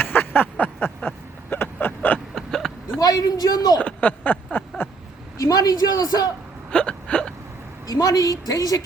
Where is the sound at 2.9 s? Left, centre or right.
Left.